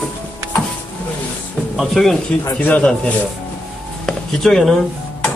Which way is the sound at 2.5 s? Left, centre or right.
Left.